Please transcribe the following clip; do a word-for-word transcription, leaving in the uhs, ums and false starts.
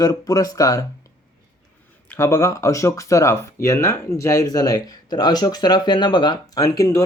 पुरस्कार हा बघा अशोक सराफ यांना जाहीर झाला आहे. तर अशोक सराफ यांना बघा आणखीन दोन.